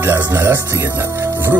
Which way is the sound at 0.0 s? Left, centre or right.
Right.